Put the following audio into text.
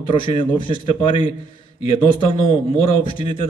Трошење на општинските пари и едноставно мора општините.